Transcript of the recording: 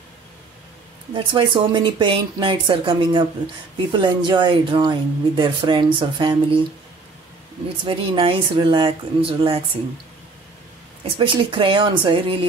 That's why so many paint nights are coming up. People enjoy drawing with their friends or family. It's very nice, relaxing. Especially crayons, I really